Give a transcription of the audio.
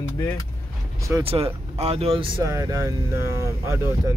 Bay. So it's a adult side and adult and